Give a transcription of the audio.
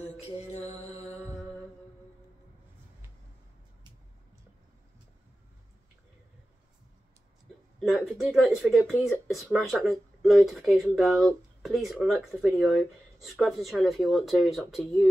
Now, if you did like this video, please smash that notification bell. Please like the video, subscribe to the channel if you want to, it's up to you.